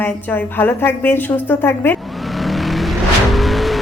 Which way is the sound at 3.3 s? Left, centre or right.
Centre.